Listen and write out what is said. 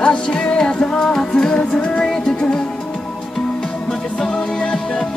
足跡は続いてく。負けそうになった。